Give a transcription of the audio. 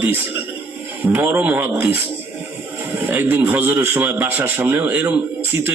বড় মুহাদ্দিস, একদিন ফজরের সময় বাসার সামনে এরম চিত।